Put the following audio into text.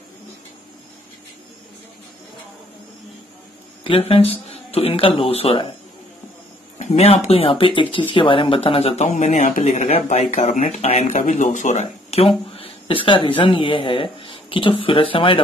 Clear friends, तो इनका loss हो रहा है। मैं आपको यहाँ पे एक चीज के बारे में बताना चाहता हूँ। मैंने यहाँ पे लिख रखा है बाइकार्बोनेट आयन का भी लॉस हो रहा है। क्यों? इसका रीजन ये है कि जो फ्यूरोसेमाइड।